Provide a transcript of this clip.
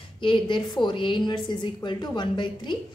Therefore A inverse is equal to 1 by 3.